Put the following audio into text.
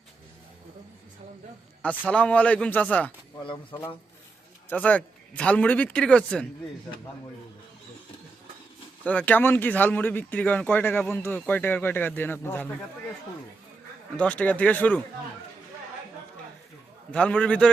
আসসালামু আলাইকুম চাচা। ওয়ালাইকুম সালাম। চাচা, ঝালমুড়ি বিক্রি করছেন? জি স্যার, ঝালমুড়ি। চাচা, কেমন কি ঝালমুড়ি বিক্রি করেন? কয় টাকা পর্যন্ত, কয় টাকা কয় টাকা দেন আপনি ঝালমুড়ি? টাকা থেকে শুরু। 10 টাকা থেকে শুরু। ঝালমুড়ির ভিতরে।